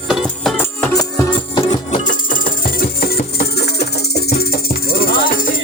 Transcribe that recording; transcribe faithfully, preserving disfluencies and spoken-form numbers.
হাসি।